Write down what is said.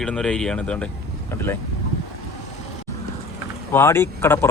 ഇടുന്നൊരു ഏരിയയാണ് ഇതുകൊണ്ട്, കണ്ടില്ലേ? വാടി കടപ്പുറം.